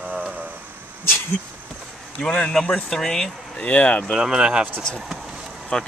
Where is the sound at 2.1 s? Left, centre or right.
Centre.